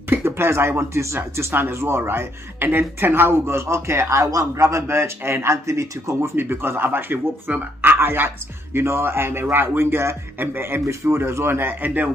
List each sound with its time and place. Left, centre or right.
0.1 s speech: right
6.3 s a man's voice: right
11.1 s speech: right